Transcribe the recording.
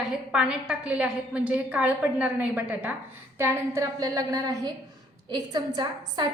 आहेत, पाण्यात टाकलेले आहेत, म्हणजे हे काळं पडणार नाही बटाटा. त्यानंतर आपल्याला लागणार आहे 1 चमचा.